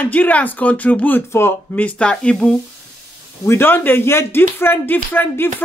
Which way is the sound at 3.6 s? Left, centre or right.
Left.